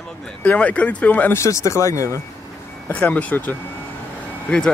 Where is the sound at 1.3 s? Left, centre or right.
Left.